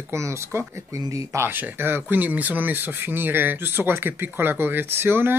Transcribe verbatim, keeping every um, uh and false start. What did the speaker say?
Conosco e quindi pace. Eh, quindi mi sono messo a finire giusto qualche piccola correzione.